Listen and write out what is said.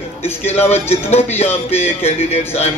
इसके अलावा जितने भी यहाँ पे कैंडिडेट्स आए।